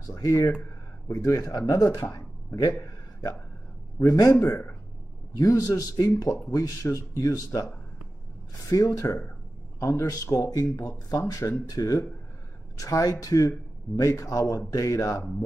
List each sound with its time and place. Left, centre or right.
0.0 s speech: left
2.0 s a sound: left
4.0 s speech: left
8.6 s speech: left